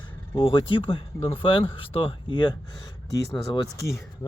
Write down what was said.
Логотипи Донфенг, що є дійсно заводські.